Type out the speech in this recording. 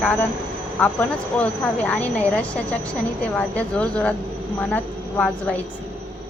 कारण आपणच ओळखावे आणि नैराश्याच्या क्षणी ते वाद्य जोरजोरात मनात वाजवायचे.